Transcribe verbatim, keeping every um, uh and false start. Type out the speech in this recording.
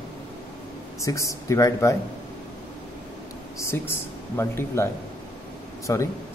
Six divide by six multiply sorry.